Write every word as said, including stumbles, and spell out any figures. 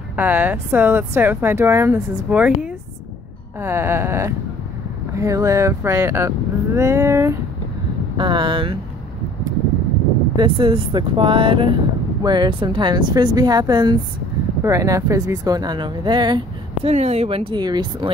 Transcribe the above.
Uh, so let's start with my dorm. This is Voorhees. Uh, I live right up there. Um, this is the quad where sometimes Frisbee happens, but right now Frisbee's going on over there. It's been really windy recently.